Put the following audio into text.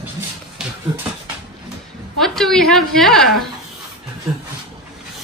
What do we have here?